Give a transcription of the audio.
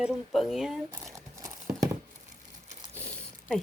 Meron pang yan. Ay.